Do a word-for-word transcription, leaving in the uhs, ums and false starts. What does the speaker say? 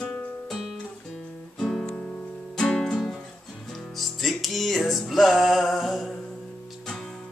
Sticky as blood.